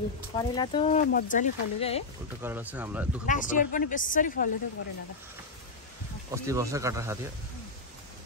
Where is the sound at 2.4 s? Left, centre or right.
Centre.